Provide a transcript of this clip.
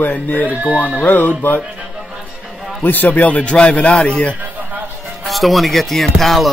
Near to go on the road, but at least I'll be able to drive it out of here. Still want to get the Impala.